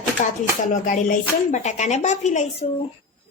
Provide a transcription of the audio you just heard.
5 whistle વગાડી લઈશું અને બટાકાને બાફી લઈશું.